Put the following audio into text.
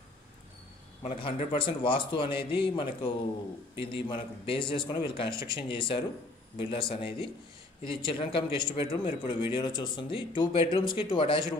మనకు 100% వాస్తు అనేది మనకు ఇది మనకు బేస్ చేసుకుని వీళ్ళు కన్స్ట్రక్షన్ చేశారు బిల్డర్స్ అనేది. ఇది children come guest bedroom మీరు ఇప్పుడు వీడియోలో చూస్తుంది. 2 బెడ్రూమ్స్కి 2 అటాచ్డ్.